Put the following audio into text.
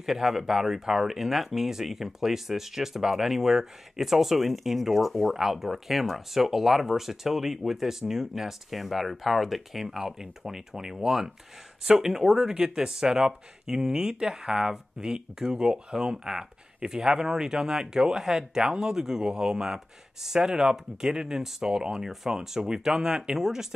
Could have it battery powered, and that means that you can place this just about anywhere. It's also an indoor or outdoor camera. So a lot of versatility with this new Nest Cam battery powered that came out in 2021. So in order to get this set up, you need to have the Google Home app. If you haven't already done that, go ahead, download the Google Home app, set it up, get it installed on your phone. So we've done that, and we're just